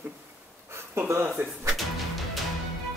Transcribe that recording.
本当なんですね。